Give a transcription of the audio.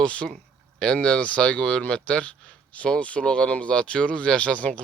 Olsun. En derin saygı ve hürmetler. Son sloganımızı atıyoruz. Yaşasın.